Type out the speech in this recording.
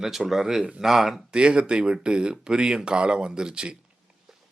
என்ன சொல்றாரு? நான் தேகத்தை விட்டு பிரியும் காலம் வந்துருச்சு.